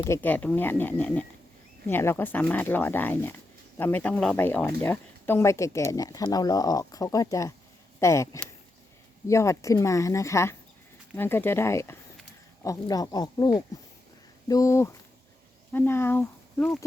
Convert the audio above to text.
แก่ๆตรงเนี้ยเนี่ยเราก็สามารถเลาะได้เนี่ย เราไม่ต้องเลาะใบอ่อนเดี๋ยวตรงใบแก่ๆเนี่ย ถ้าเราเลาะออกเขาก็จะแตก ยอดขึ้นมานะคะ มันก็จะได้ ออกดอกออกลูก ดู มะนาวลูก